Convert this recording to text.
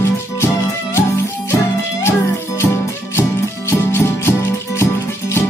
(no speech)